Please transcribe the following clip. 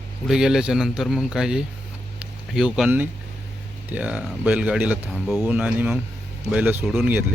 पुढे गेल्याच्या नंतर मग काही युवकांनी त्या बैलगाडीला थांबवून आणि मग बैल सोडून घेतले.